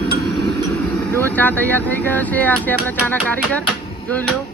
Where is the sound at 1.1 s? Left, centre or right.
Centre.